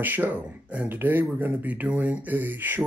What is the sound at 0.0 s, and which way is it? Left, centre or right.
Speech, right.